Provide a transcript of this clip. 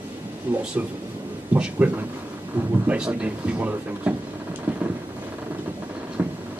Lots of posh equipment would basically be one of the things.